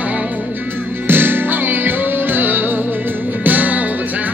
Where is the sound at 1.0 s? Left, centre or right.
Right.